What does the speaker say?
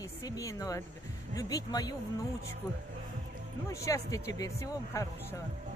Семейного, любить мою внучку. Ну, счастья тебе, всего вам хорошего.